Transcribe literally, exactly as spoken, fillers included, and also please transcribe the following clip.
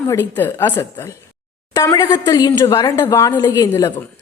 அடித்து அசத்தல். தமிழகத்தில் இன்று வறண்ட வானிலையே நிலவும்.